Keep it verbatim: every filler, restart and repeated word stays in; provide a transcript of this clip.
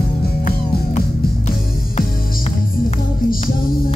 相思好比相。